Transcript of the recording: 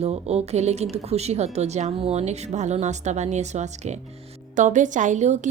ও খেলে কিন্তু খুশি হতো যে আম্মু অনেক ভালো নাস্তা বানিয়েছো আজকে। তবে চাইলেও কি